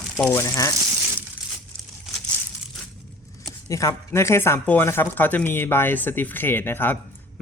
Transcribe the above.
Pro นะฮะ นี่ครับ ใน K3 Pro นะครับเขาจะมีใบ Certificate นะครับ